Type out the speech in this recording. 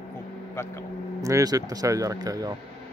Kun pätkä loppuu. Niin sitten sen jälkeen joo.